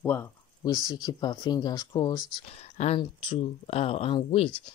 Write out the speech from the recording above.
Well, we still keep our fingers crossed and wait.